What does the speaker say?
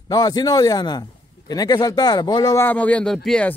No, así no, Diana. Tenés que saltar. Vos lo vas moviendo el pie.